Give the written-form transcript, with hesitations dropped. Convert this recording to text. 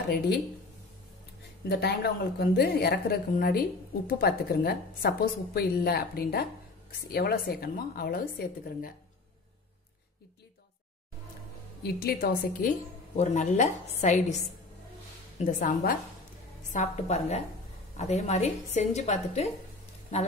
Ready. இந்த டைமில் உங்களுக்கு வந்து இறக்குறதுக்கு முன்னாடி உப்பு பார்த்துக்கிறங்க. சப்போஸ் உப்பு இல்லை அப்படின்ட்டா எவ்வளோ சேர்க்கணுமோ அவ்வளவு சேர்த்துக்கிறங்க. இட்லி தோசைக்கு ஒரு நல்ல சைடிஷ் இந்த சாம்பார். சாப்பிட்டு பாருங்கள். அதே மாதிரி செஞ்சு பார்த்துட்டு நல்லா.